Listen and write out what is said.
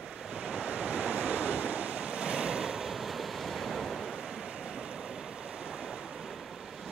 (no speech)